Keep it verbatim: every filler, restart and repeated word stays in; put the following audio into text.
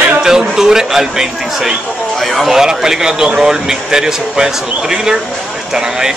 veinte de octubre al veintiséis. Todas las películas de horror, misterio, suspenso, thriller estarán ahí.